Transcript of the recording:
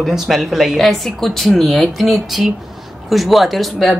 दिन स्मेल फैलाई है। ऐसी कुछ नहीं है, इतनी अच्छी खुशबू आती है। और उसमें।